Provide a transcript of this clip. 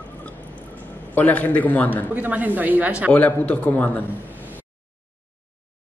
Hola gente, ¿cómo andan? Un poquito más lento ahí, vaya. Hola putos, ¿cómo andan?